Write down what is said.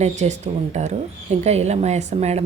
చేస్తూ ఉంటారు. ఇంకా ఇలా మా ఎస్ మేడం.